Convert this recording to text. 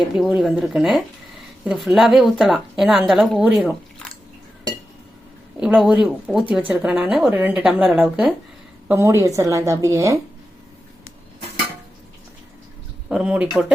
எப்படி ஊறி வந்திருக்குன்னு. இது ஃபுல்லாகவே ஊற்றலாம், ஏன்னா அந்த அளவுக்கு ஊறிடும். இவ்வளோ ஊற்றி வச்சுருக்கிறேன் நான், ஒரு 2 டம்ளர் அளவுக்கு. இப்போ மூடி வச்சிடலாம். இதை அப்படியே ஒரு மூடி போட்டு.